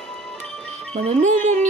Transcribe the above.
Mamy Mumu.